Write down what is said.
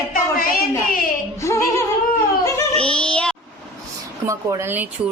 మా కోడల్ని.